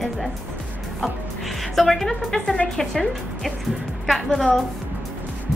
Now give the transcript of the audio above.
Is this? Oh, so we're gonna put this in the kitchen. It's got little